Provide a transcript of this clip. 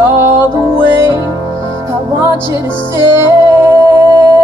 All the way, I want you to stay.